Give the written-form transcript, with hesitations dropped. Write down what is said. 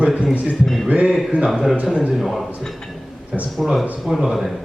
Operating system이 왜 그 남자를 찾는지는 영화를 보세요. 제가 스포일러가 되는.